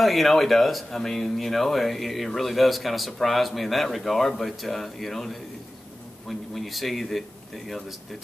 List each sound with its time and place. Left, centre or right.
0.0 s speech: centre